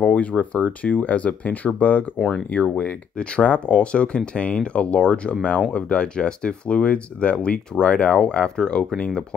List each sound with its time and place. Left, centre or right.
0.0 s speech: left
2.1 s speech: centre
2.5 s speech: left